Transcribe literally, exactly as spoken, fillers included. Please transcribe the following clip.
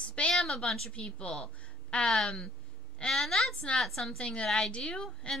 Spam a bunch of people. Um, and that's not something that I do. And